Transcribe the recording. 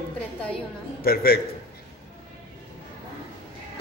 31. Perfecto.